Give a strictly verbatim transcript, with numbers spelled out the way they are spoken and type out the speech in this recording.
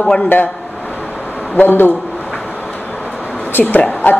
ಒಂದು ಚಿತ್ರ.